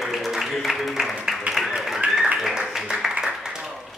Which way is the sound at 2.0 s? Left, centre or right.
Right.